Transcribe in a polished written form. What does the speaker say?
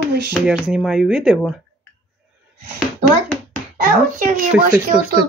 Бо я ж знімаю відео. От, а оці грибочки Стой, стой, стой, стой.